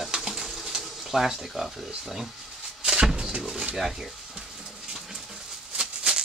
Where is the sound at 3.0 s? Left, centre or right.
Right.